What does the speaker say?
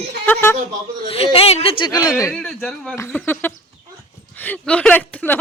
ఏ ఇంకా చిక్కులు ఉంది. గోడ ఎక్కుతున్నావా?